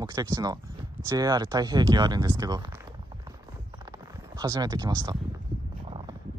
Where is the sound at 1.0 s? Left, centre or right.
Centre.